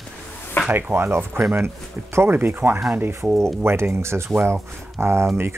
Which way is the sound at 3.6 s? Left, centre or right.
Right.